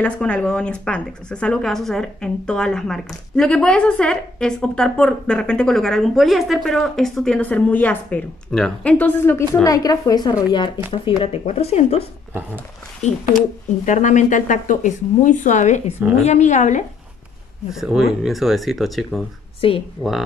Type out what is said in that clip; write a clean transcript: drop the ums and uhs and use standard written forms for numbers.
Con algodón y spandex. O sea, es algo que va a suceder en todas las marcas. Lo que puedes hacer es optar por de repente colocar algún poliéster, pero esto tiende a ser muy áspero. Ya. Entonces lo que hizo Lycra fue desarrollar esta fibra T400. Ajá. Y tú internamente al tacto es muy suave, es muy amigable. Uy, bien suavecito, chicos. Sí. Wow.